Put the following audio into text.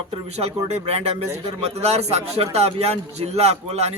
Doctor Vishal Korde, brand ambassador, मतदार साक्षरता अभियान, जिल्हा अकोला आणि.